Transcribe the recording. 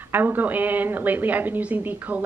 I will go in, lately I've been using the